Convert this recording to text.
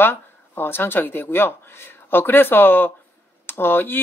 장착이 되고요. 그래서 이